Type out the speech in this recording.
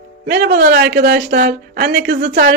Merhabalar arkadaşlar. Anne Kızlı Tarif.